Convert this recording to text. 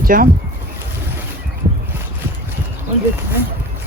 Öncesinde.